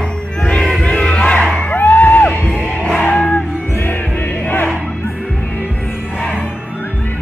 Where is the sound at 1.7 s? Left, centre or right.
Left.